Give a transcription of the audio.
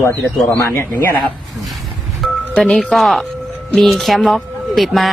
ตัวทีละตัวประมาณเนี้ยอย่างเงี้ยนะครับ ตัวนี้ก็ มี cam lock ติดมา